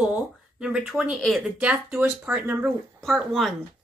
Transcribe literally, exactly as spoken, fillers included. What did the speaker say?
Number twenty-eight, The Death Do Us Part number part one.